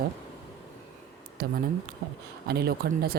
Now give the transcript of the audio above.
तर म्हणून आणि लोखंडाचा.